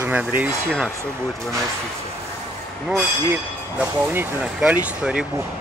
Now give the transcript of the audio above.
Древесина, все будет выноситься. Ну и дополнительно количество рябух.